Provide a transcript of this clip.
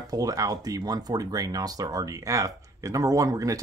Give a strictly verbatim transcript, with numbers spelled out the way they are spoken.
Pulled out the one forty grain Nosler R D F is number one, we're gonna